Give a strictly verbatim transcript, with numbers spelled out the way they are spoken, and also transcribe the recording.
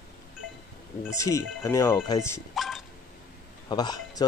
武器还没有开启，好吧，就。